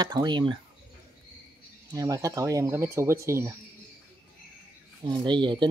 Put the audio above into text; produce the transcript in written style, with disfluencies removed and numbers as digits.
Khách hỏi em nè, hai ba khách hỏi em cái Mitsubishi nè, để về tính.